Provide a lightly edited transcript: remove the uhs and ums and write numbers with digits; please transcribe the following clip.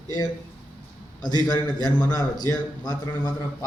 એ અધિકારીને ધ્યાનમાં ના આવે, જે માત્ર ને માત્ર.